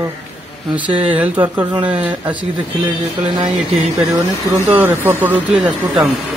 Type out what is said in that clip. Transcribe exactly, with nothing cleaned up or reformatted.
ସେ health worker ଜଣେ ଆସିକି ଦେଖିଲେ ଯେ କହିଲେ, ନାଇଁ, ଏଠି ହେଇପାରିବନି, ତୁରନ୍ତ ରେଫର କରିଦେଉଥିଲେ ଯାଜପୁର ଟାଉନ।